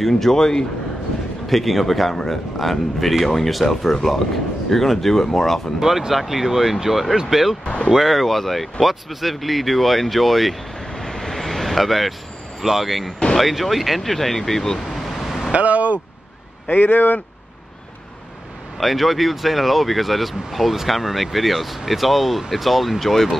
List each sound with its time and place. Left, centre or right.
0.0 s speech: centre
1.5 s speech: centre
5.8 s speech: centre
7.6 s speech: left
7.9 s speech: centre
10.9 s vehicle: centre
12.6 s speech: centre
14.9 s vehicle: centre
15.5 s speech: right
16.6 s speech: left
18.8 s speech: centre